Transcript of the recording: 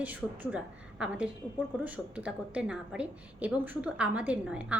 শত্রুরা আমাদের উপর কোনো শত্রুতা করতে না পারে এবং শুধু আমাদের নয়।